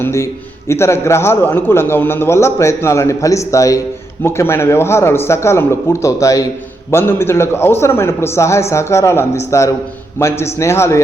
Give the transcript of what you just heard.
ఉంది. ఇతర గ్రహాలు అనుకూలంగా ఉన్నందువల్ల ప్రయత్నాలన్నీ ఫలిస్తాయి. ముఖ్యమైన వ్యవహారాలు సకాలంలో పూర్తవుతాయి. బంధుమిత్రులకు అవసరమైనప్పుడు సహాయ సహకారాలు అందిస్తారు. మంచి స్నేహాలు.